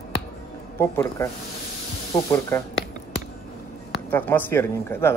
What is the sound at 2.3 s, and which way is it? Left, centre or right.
Speech, centre.